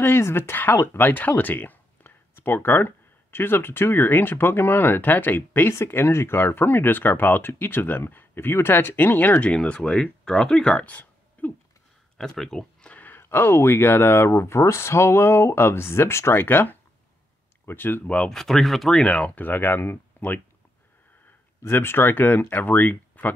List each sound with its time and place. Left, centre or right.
0.0 s speech: left
9.5 s speech: centre
10.9 s a sound: left
12.2 s speech: centre
12.9 s speech: left
18.0 s speech: centre
18.3 s speech: centre
18.9 s speech: centre; by 20.0 s left
21.6 s speech: left